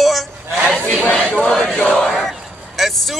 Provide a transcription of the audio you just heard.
As we went door to door. As soon